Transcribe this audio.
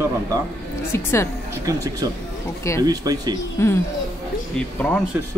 ಅಂತ. Sixer. Chicken sixer. Okay. Heavy spicy. ಈ France.